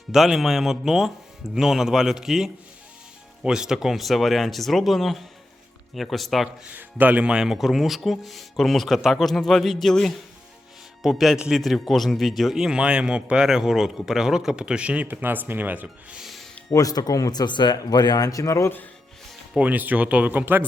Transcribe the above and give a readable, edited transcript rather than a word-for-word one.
Далі маємо дно. Дно на два льотки. Ось в такому все варіанті зроблено. Якось так. Далі маємо кормушку. Кормушка також на два відділи. По 5 літрів кожен відділ. І маємо перегородку. Перегородка по товщині 15 мм. Ось в такому це все варіанті, народ. Повністю готовий комплект.